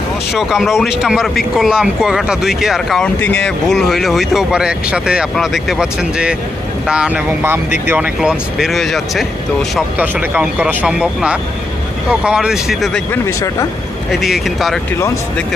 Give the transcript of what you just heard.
দর্শক, আমরা 19 নম্বর পিক করলাম কুয়াকাটা 2কে। আর কাউন্টিংয়ে ভুল হইলে হইতেও পারে। একসাথে আপনারা দেখতে পাচ্ছেন যে ডান এবং বাম দিক দিয়ে অনেক লঞ্চ বের হয়ে যাচ্ছে, তো সব তো আসলে কাউন্ট করা সম্ভব না, তো ক্ষমার দৃষ্টিতে দেখবেন বিষয়টা। এইদিকে কিন্তু আরেকটি লঞ্চ দেখতে।